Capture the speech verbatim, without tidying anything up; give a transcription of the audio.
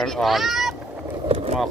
อ่อนๆหม้อ